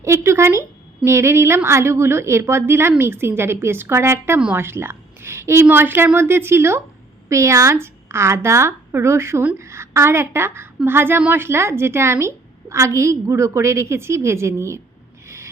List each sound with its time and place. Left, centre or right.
0.0 s a woman's voice: right